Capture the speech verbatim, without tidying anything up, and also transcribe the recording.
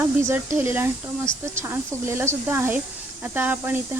भिजत ठेवलेला आणि तो मस्त छान फुगलेला सुद्धा आहे. आता आपण इथे.